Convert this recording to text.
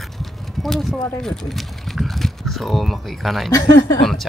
ここで座れるといい。そううまくいかないんだよ、このちゃん。